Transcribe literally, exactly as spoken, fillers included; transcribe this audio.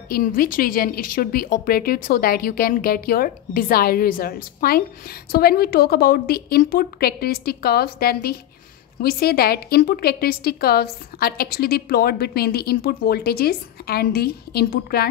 In which region it should be operated so that you can get your desired results. Fine. So when we talk about the input characteristic curves, then the we say that input characteristic curves are actually the plot between the input voltages and the input current.